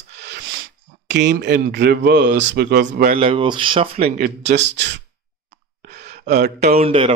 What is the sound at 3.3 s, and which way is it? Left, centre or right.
Speech, right.